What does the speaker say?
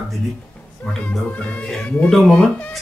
දෙනෙක් මට උදව් කරා. ඒ හැමෝටම මම.